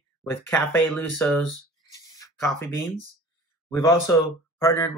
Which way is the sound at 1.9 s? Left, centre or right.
Centre.